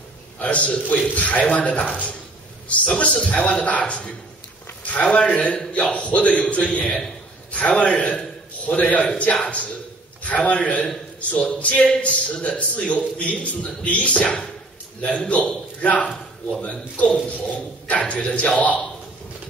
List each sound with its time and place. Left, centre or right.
0.4 s a man's voice: left